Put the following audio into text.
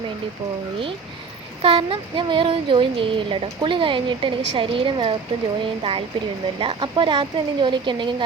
വേണ്ടി പോയി. കാരണം ഞാൻ വേറൊരു ജോലിയും ചെയ്യില്ല കേട്ടോ. കുളി കഴിഞ്ഞിട്ട് എനിക്ക് ശരീരം വേർത്ത് ജോലി ചെയ്യാൻ താല്പര്യമൊന്നുമില്ല. അപ്പോൾ രാത്രി എന്തെങ്കിലും ജോലിയൊക്കെ ഉണ്ടെങ്കിൽ.